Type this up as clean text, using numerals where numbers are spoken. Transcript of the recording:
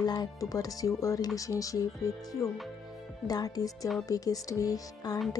Like to pursue a relationship with you. That is their biggest wish and